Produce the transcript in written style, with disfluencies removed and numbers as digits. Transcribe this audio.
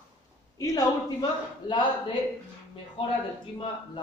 Y la última, la de mejora del clima laboral.